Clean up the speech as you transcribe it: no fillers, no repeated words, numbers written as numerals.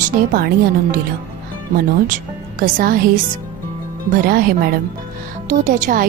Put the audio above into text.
ने पाणी आणून दिलं. मनोज, कसा आहेस? बरा आहे मॅडम. तो त्याच्या आई.